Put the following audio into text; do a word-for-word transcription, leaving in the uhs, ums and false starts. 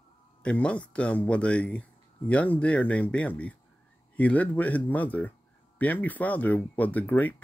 Amongst them was a young deer named Bambi. He lived with his mother. Bambi's father was the great.